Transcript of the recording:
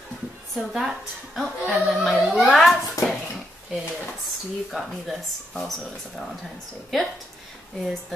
So that, oh, and then my last thing is Steve got me this also as a Valentine's Day gift, is the